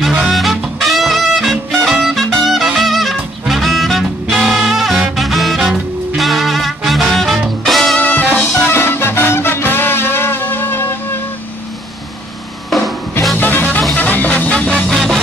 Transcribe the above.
(no speech)